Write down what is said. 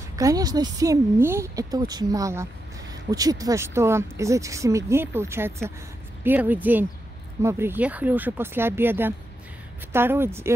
Конечно, 7 дней – это очень мало. Учитывая, что из этих 7 дней, получается, первый день мы приехали уже после обеда. Второй